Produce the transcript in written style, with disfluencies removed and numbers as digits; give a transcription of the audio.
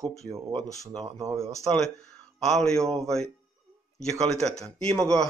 Skuplji u odnosu na ove ostale, ali je kvalitetan. Ima ga.